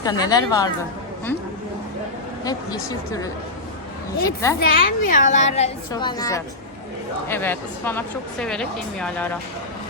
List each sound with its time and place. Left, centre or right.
0.0 s speech: centre
2.4 s speech: centre
4.6 s a woman's voice: left; by 9.4 s centre